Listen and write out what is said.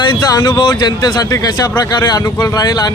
ताईंचा अनुभव जनतेसाठी कशा प्रकारे अनुकूल राहील आणि